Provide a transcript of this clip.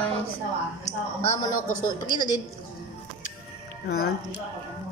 Ah, manoko so pakita din. Ah.